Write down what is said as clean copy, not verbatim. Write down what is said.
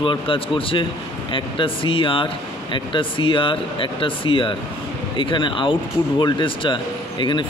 Work কাজ করছে, একটা সিআর, একটা সিআর, একটা সিআর। এখানে আউটপুট ভোল্টেজটা এখানে।